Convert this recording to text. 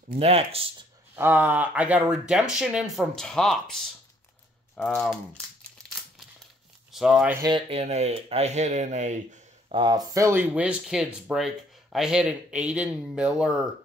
Next, I got a redemption in from Topps. So I hit in a Philly WizKids break. I hit an Aiden Miller.